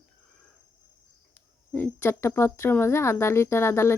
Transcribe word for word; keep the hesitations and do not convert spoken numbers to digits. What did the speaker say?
চারটা পাত্রের মাঝে আধা লিটার আধা লিটার।